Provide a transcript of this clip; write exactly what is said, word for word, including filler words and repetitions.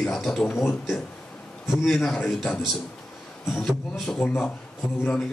があったと思うって震えながら言ったんですよ。なんでこの人こんなこのぐらいの。